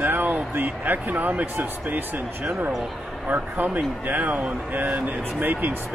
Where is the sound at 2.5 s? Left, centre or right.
Right.